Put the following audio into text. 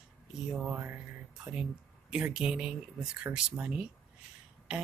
You're gaining with cursed money.